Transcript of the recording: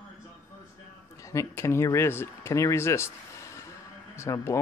Can he resist? He's going to blow.